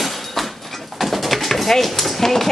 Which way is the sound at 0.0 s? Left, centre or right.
Centre.